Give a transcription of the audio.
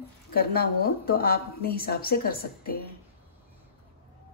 करना हो तो आप अपने हिसाब से कर सकते हैं।